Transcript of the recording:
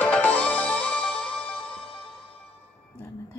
Bạn.